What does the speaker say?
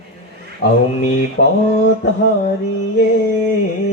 আমি পথ হারিয়ে।